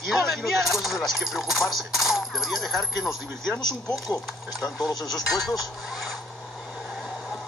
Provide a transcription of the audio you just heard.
Irene tiene otras cosas de las que preocuparse. Debería dejar que nos divirtiéramos un poco. ¿Están todos en sus puestos?